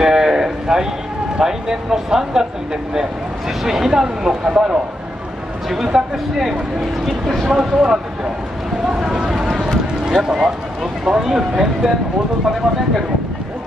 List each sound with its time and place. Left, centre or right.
0.0 s a sound: centre
1.4 s speech: right
5.8 s speech: centre
7.1 s speech: centre
7.4 s speech: centre
10.0 s speech: right